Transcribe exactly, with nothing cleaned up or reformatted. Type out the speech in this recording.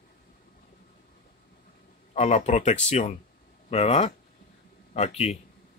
A la protección, ¿verdad? Aquí.